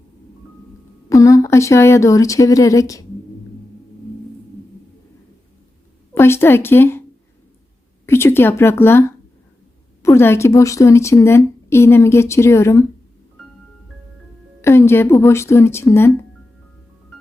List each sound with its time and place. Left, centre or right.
1.1 s speech: centre
6.1 s speech: centre
8.0 s speech: centre
14.6 s speech: centre